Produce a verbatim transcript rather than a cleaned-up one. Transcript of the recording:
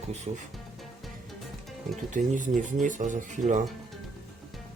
Kusów. No tutaj nic, nic, nic, a za chwilę.